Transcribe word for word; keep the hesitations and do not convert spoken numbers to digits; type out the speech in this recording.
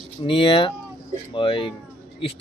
নিয়ে ওই।